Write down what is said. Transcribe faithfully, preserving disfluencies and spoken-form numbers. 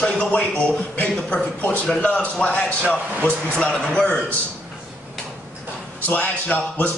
The way or paint the perfect portrait of love. So I ask y'all, what speaks louder than words? So I ask y'all, what